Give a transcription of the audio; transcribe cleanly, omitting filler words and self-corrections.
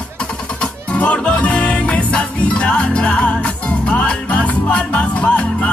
Bordonen esas guitarras, palmas, palmas, palmas.